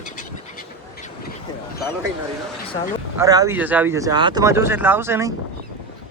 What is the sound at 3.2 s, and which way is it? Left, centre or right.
Speech, centre.